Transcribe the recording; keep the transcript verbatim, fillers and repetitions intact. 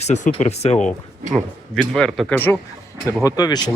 Все супер, все ок. Ну, відверто кажу, готовіше.